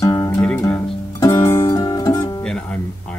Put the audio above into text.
I'm hitting this, and I'm